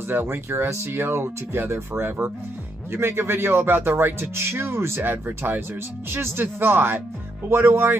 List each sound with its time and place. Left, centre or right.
0.1 s speech: right
5.1 s speech: right